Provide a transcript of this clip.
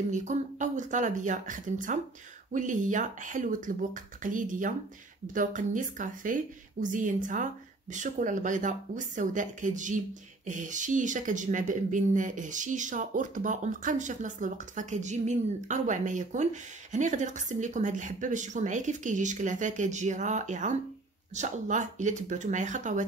لكم أول طلبية خدمتها واللي هي حلوة البوق التقليدية بذوق النسكافيه، وزينتها بالشوكولا البيضاء والسوداء. كتجي هشيشه، كتجمع بين هشيشه ورطبه ومقرمشه في نفس الوقت، فكتجي من أروع ما يكون. هنا غادي نقسم لكم هاد الحبة باش تشوفوا معايا كيف كيجي شكلها، فكتجي رائعة ان شاء الله الا تبعتوا معايا خطوات.